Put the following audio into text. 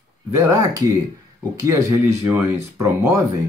Verá que o que as religiões promovem